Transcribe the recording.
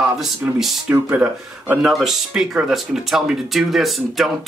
This is going to be stupid. Another speaker that's going to tell me to do this and don't